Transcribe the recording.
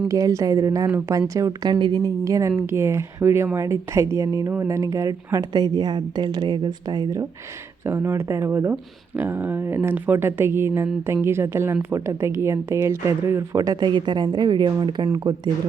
ಹೇಳ್ತಾಯಿದ್ರು, ನಾನು ಪಂಚೆ ಉಟ್ಕೊಂಡಿದ್ದೀನಿ, ಹಿಂಗೆ ನನಗೆ ವೀಡಿಯೋ ಮಾಡಿತ್ತಾ ಇದೀಯ ನೀನು, ನನಗೆ ಹರ್ಟ್ ಮಾಡ್ತಾಯಿದ್ದೀಯಾ ಅಂತೇಳಿ ರೇಗಿಸ್ತಾಯಿದ್ರು. ಸೊ ನೋಡ್ತಾ ಇರ್ಬೋದು, ನನ್ನ ಫೋಟೋ ತೆಗಿ, ನನ್ನ ತಂಗಿ ಜೊತೆಲಿ ನನ್ನ ಫೋಟೋ ತೆಗಿ ಅಂತ ಹೇಳ್ತಾಯಿದ್ರು. ಇವ್ರು ಫೋಟೋ ತೆಗಿತಾರೆ ಅಂದರೆ ವೀಡಿಯೋ ಮಾಡ್ಕೊಂಡು ಕೂತಿದ್ರು.